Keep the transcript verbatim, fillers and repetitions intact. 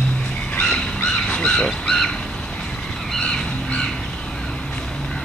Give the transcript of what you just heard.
Super.